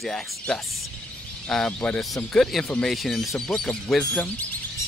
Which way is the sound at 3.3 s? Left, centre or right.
Centre.